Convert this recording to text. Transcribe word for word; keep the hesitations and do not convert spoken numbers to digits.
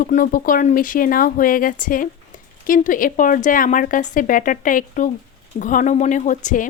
শুকনো উপকরণ মিশিয়ে নেওয়া হয়ে গেছে, কিন্তু এ পর্যায়ে আমার কাছে ব্যাটারটা একটু ঘন মনে হচ্ছে।